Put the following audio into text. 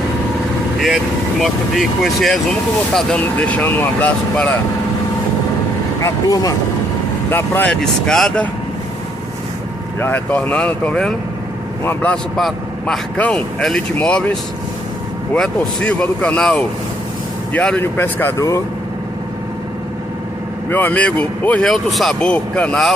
E mostro com esse resumo que eu vou estar deixando um abraço para a turma da Praia de Escada. Já retornando, estão vendo? Um abraço para Marcão Elite Móveis, o Eto Silva do canal Diário de um Pescador. Meu amigo, hoje é outro sabor, canal.